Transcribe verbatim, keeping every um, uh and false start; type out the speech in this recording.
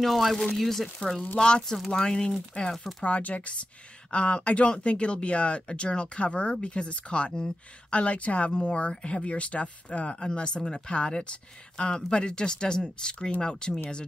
Know I will use it for lots of lining uh, for projects. Uh, I don't think it'll be a, a journal cover because it's cotton. I like to have more heavier stuff uh, unless I'm gonna pad it. Um, but it just doesn't scream out to me as a